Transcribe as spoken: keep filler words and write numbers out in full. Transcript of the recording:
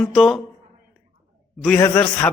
তো দুই হাজার।